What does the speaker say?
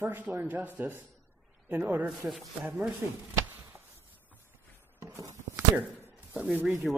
First learn justice in order to have mercy. Here, let me read you.